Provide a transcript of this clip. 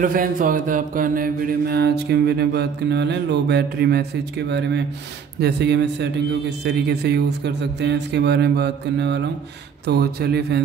Hello friends, स्वागत है आपका नए वीडियो में। आज के वीडियो में बात करने वाले हैं लो बैटरी मैसेज के बारे में, जैसे कि हम इस सेटिंग को किस तरीके से यूज़ कर सकते हैं इसके बारे में बात करने वाला हूं। तो चलिए फ्रेंड्स।